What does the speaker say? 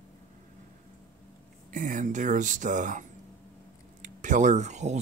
And there's the pillar holding.